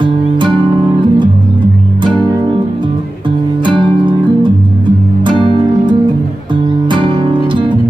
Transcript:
(no speech)